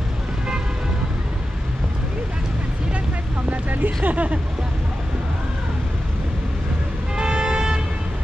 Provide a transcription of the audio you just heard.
Wie gesagt, du kannst jederzeit kommen, Nathalie.